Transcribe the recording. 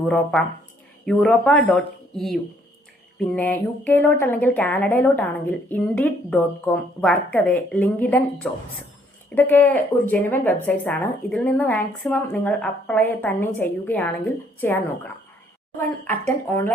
Europa, europa.eu. പിന്നെ UKയിലോട്ട് അല്ലെങ്കിൽ കാനഡയിലോട്ടാണെങ്കിൽ Indeed.com, Workaway, LinkedIn Jobs. ഇതൊക്കെ ഒരു ജെനുവൻ വെബ്സൈറ്റ്സ് ആണ്. ഇതിൽ നിന്ന് മാക്സിമം നിങ്ങൾ അപ്ലൈ തന്നെ ചെയ്യുകയാണെങ്കിൽ ചെയ്യാൻ നോക്കണം. One, attend online.